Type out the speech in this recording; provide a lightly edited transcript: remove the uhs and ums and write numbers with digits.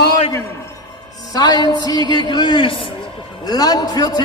Morgen, seien Sie gegrüßt, Landwirte.